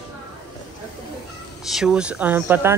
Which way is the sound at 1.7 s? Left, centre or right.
Centre.